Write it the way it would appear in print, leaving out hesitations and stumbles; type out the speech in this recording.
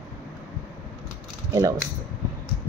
ఇలా వస్తుంది.